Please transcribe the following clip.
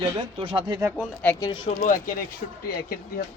যাবে। তো সাথেই থাকুন। 1-এর 16, 1-এর 61, 1-এর 73।